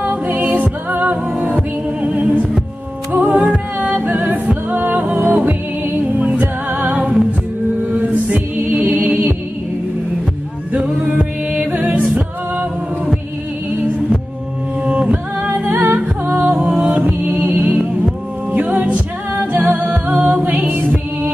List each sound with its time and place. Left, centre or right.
0.0 s music: right
6.1 s music: right
10.7 s music: right
14.9 s humming: right
15.9 s music: right
19.9 s a capella: right
20.6 s music: right